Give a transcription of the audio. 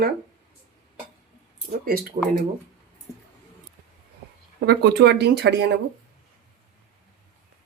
না, পেস্ট করে নেব। এবার কচু আর ডিম ছাড়িয়ে নেব।